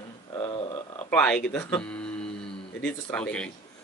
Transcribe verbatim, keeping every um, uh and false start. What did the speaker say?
eh, apply gitu. Hmm. Jadi itu strategi. Oke.